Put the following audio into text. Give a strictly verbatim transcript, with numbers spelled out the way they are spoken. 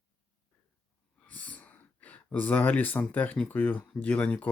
Взагалі сантехнікою діла ніколи.